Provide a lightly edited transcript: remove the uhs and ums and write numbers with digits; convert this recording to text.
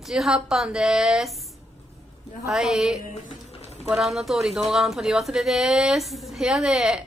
18班です。はい。ご覧の通り動画の撮り忘れです。部屋で。